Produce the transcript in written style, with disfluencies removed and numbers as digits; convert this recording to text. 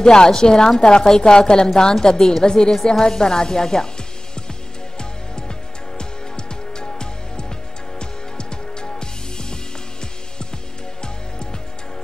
गया। शहराम तरक़ई का कलमदान तब्दील वज़ीर सेहत बना दिया गया।